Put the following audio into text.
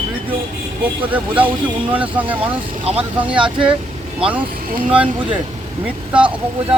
বিরোধী পক্ষদের বোঝা উচিত উন্নয়নের সঙ্গে মানুষ আমাদের সঙ্গে আছে, মানুষ উন্নয়ন বুঝে, মিথ্যা অপপ্রচার।